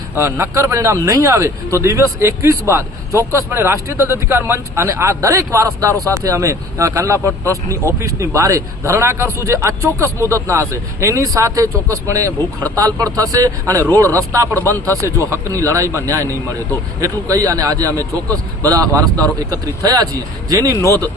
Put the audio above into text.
નક્કર પરિણામ નહીં આવે તો દિવસ 21 બાદ ચોક્કસપણે રાષ્ટ્રીય દલિત અધિકાર મંચ અને આ દરેક વારસદારો સાથે અમે કંડલા પોર્ટ ટ્રસ્ટની ઓફિસની બારે ધરણા કરશું, જે અચોક્કસ મુદતના હશે. એની સાથે ચોક્કસપણે ભૂખ હડતાલ પણ થશે અને રોડ રસ્તા પણ બંધ થશે, જો હકની લડાઈમાં ન્યાય નહીં મળે તો. એટલું કહી અને આજે અમે ચોક્કસ બધા વારસદારો એકત્રિત થયા છીએ, જેની નોંધ.